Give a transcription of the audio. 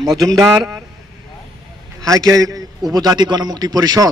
Majumdar, hai khe Upojati Gonomukti Porishod.